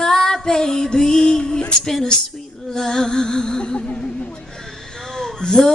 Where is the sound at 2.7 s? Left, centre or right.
Centre.